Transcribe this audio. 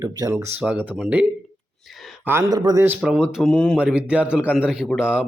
YouTube ఛానల్కి స్వాగతం అండి. ఆంధ్రప్రదేశ్ ప్రభుత్వము మరి విద్యార్థులకు అందరికీ కూడా.